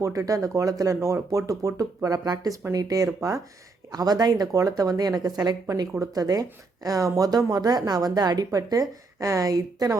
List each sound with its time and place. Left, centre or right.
0.0 s speech: right
1.0 s speech: right
3.2 s speech: right
3.9 s a woman's voice: right